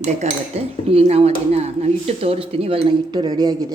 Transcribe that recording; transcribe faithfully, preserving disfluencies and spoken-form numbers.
ಬೇಕಾಗತ್ತೆ. ಈಗ ನಾವು ಅದನ್ನು ನಾವು ಇಟ್ಟು ತೋರಿಸ್ತೀನಿ. ಇವಾಗ ನಾವು ಹಿಟ್ಟು ರೆಡಿಯಾಗಿದೆ.